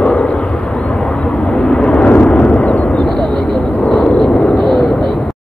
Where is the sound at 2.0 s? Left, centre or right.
Left.